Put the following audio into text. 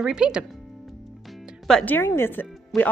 Repaint them. But during this, we